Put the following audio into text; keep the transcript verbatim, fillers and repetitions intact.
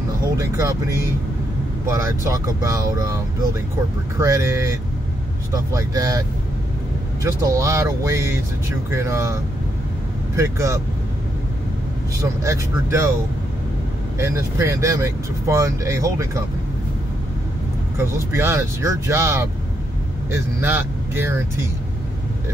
The holding company, but I talk about um, building corporate credit, stuff like that. Just a lot of ways that you can uh, pick up some extra dough in this pandemic to fund a holding company. Because let's be honest, your job is not guaranteed.